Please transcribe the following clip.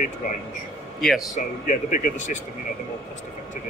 Mid-range. Yes. So yeah, the bigger the system, you know, the more cost effective.